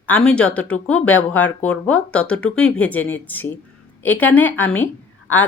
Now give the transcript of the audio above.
আমি যতটুকু ব্যবহার করব ততটুকুই ভেজে নিচ্ছি। এখানে আমি